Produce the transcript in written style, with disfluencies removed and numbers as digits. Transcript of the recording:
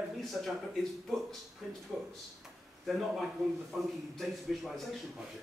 Research output is books, print books. They're not like one of the funky data visualization projects.